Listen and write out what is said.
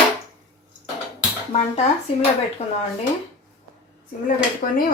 మంట సిమ్లో పెట్టుకుందామండి. సిమ్లో పెట్టుకొని.